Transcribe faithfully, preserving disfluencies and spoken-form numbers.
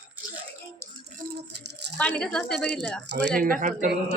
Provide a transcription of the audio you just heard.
पाणी कसं असतंय बघितलं का? बोलायला दाखवलंय.